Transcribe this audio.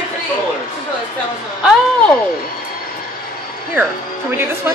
Controllers. Controllers, that was on. Oh! Here, can we do this one?